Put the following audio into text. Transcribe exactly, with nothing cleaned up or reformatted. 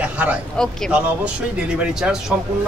হারায়, ওকে, তাহলে অবশ্যই ডেলিভারি চার্জ সম্পূর্ণ।